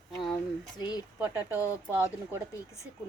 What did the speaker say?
Sweet potato పాదును కూడా పీకేసి.